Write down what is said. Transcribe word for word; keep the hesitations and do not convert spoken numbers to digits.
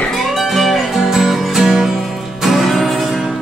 (no speech)